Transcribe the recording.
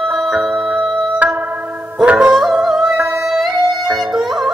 思い。